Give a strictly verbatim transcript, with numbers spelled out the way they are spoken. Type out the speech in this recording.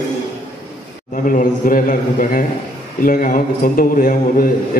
தமிழ் வளர்ச்சித்துறை எல்லாம் இருக்காங்க. இல்லைங்க, அவங்க சொந்த ஊர் என் ஊர்.